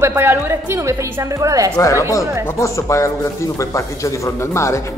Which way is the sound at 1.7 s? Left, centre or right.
Left.